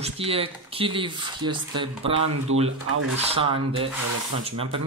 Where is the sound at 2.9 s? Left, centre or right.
Right.